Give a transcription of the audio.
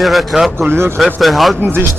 Ihre Kräfte halten sich.